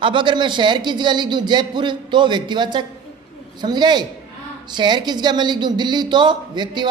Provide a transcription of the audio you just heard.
अब अगर मैं शहर की जगह लिख दूं जयपुर तो व्यक्तिवाचक, समझ गए? शहर की जगह मैं लिख दूं दिल्ली तो व्यक्तिवाचक।